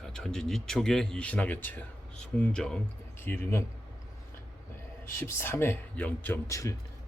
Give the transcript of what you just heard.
전진 2촉의 이신화 개체 송정, 길이는 13에 0.7.